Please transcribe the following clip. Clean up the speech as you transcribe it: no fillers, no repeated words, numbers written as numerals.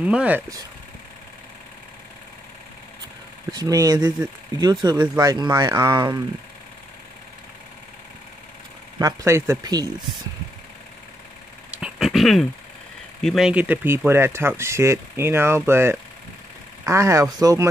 Much. Which means YouTube is like my place of peace. You may get the people that talk shit, you know, but I have so much.